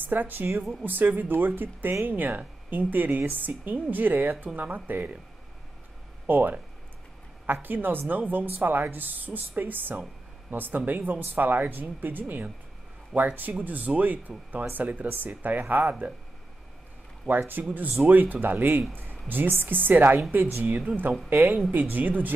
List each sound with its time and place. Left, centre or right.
0.0 s speech: right
6.2 s speech: right
7.6 s speech: right
17.3 s speech: right